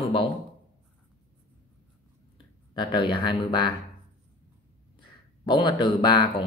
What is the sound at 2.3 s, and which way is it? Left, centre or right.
Speech, centre.